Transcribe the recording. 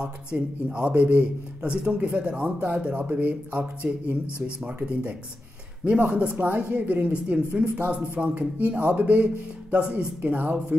Aktien in ABB. Das ist ungefähr der Anteil der ABB-Aktie im Swiss Market Index. Wir machen das Gleiche, wir investieren 5000 Franken in ABB, das ist genau